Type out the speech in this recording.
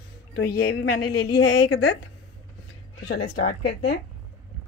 तो ये भी मैंने ले ली है एक अदद। तो चलिए स्टार्ट करते हैं।